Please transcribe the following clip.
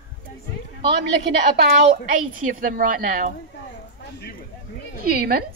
I'm looking at about 80 of them right now. Humans.